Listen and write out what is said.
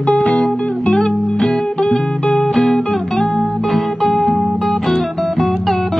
(no speech)